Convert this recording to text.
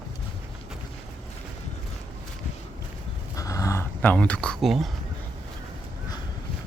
나무도 크고.